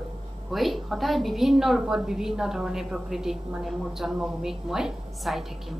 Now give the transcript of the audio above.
হৈ সদায় বিভিন্ন ৰূপত বিভিন্ন ধৰণে প্ৰকৃতিক, মানে মোৰ জন্মভূমিক মই চাই থাকিম।